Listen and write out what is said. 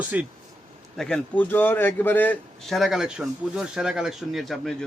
দেখেন পুজোর একেবারে সেরা কালেকশন, পুজোর সেরা কালেকশন নিয়েছে আপনার জন্য।